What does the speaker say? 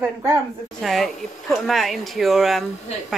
Grams. So you put them out into your